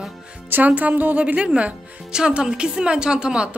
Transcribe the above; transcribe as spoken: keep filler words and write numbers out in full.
Çantamda olabilir mi? Çantamda kesin, ben çantama attım.